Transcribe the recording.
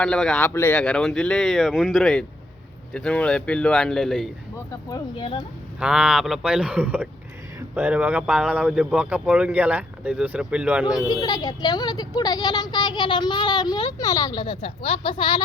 आणलं बघा, आपल्या या घराहून दिले उंदर आहेत, त्याच्यामुळे पिल्लू आणलेलं आहे. बोका पळून गेला ना. हा, आपला पहिला पहिला बघा पाळला लावून ते बोका पळून गेला. आता हे दुसरं पिल्लू आणलं. तिकडे घेतल्यामुळे ते कुठं गेला आणि काय गेला मला मिळत नाही लागला त्याचा, वापस आला.